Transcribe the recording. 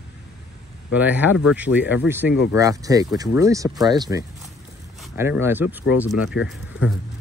But I had virtually every single graft take, which really surprised me. I didn't realize, oops, squirrels have been up here.